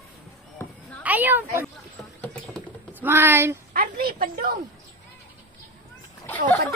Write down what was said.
Ayaw. Smile. Arli, padung. Oh, padung.